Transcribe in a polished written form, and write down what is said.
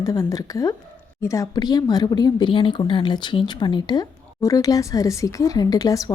வந்திருக்கு. இதை அப்படியே மறுபடியும் பிரியாணி குண்டானில் சேஞ்ச் பண்ணிவிட்டு 1 கிளாஸ் அரிசிக்கு 2 கிளாஸ்.